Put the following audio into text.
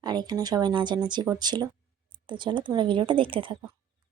আর এখানে সবাই নাচানাচি করছিল। তো চলো তোমরা ভিডিওটা দেখতে থাকো।